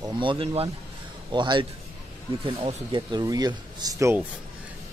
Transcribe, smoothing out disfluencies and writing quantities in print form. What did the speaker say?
Or more than one, or halt you can also get the real stove.